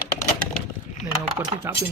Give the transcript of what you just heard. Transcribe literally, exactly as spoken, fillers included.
અને એના ઉપરથી કાપી.